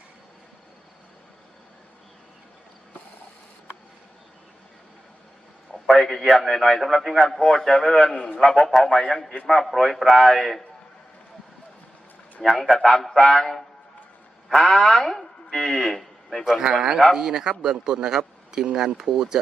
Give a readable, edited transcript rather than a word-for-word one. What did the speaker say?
ออกไปก็เยี่ยมหน่อยๆสำหรับทีมงานโพเจริญ ระบบเผาใหม่ยังจิตมาโปรยปลาย หยังก็ตามสร้าง หางดีในเบื้องต้น หาง นะครับ ดีนะครับ เบื้องต้นนะครับ ทีมงานโพเจ